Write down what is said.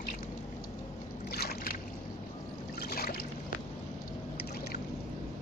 (no speech)